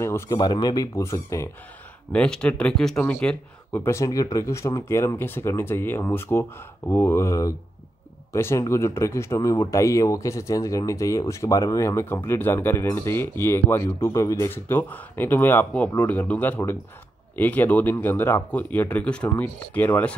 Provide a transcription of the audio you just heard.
हैं उसके बारे में भी पूछ सकते हैं। नेक्स्ट है ट्रेकियोस्टोमी केयर। कोई पेशेंट की ट्रेकियोस्टोमी केयर हम कैसे करनी चाहिए, हम उसको वो पेशेंट को जो ट्रेकियोस्टोमी वो टाई है वो कैसे चेंज करनी चाहिए, उसके बारे में भी हमें कंप्लीट जानकारी लेनी चाहिए। ये एक बार यूट्यूब पर भी देख सकते हो, नहीं तो मैं आपको अपलोड कर दूंगा थोड़े 1 या 2 दिन के अंदर आपको ये ट्रेकियोस्टोमी केयर वाले।